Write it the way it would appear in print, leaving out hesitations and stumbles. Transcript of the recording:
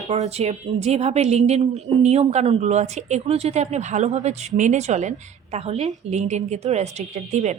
তারপর হচ্ছে যেভাবে লিঙ্কডইন নিয়মকানুনগুলো আছে, এগুলো যদি আপনি ভালোভাবে মেনে চলেন, তাহলে লিঙ্কডইন কিন্তু রেস্ট্রিক্টেড দিবে না।